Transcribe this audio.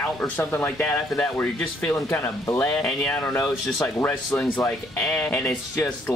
Or something like that after that, where you're just feeling kind of blah, and yeah, I don't know, it's just like wrestling's like eh, and it's just